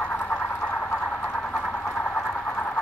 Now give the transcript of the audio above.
(no speech)